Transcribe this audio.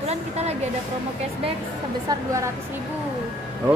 Kebetulan kita lagi ada promo cashback sebesar 200.000. Oh.